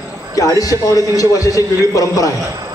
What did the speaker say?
की 250-275 वर्षाची एक वेगळी परंपरा आहे.